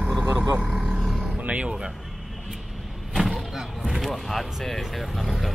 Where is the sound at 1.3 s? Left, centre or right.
Right.